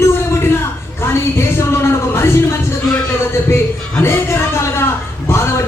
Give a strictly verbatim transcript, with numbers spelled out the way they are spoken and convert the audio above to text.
హిందువుగా పుట్టినా కానీ ఈ దేశంలో నన్ను ఒక మనిషిని మనిషిగా చూడట్లేదని చెప్పి అనేక రకాలుగా బాధపడ్డ.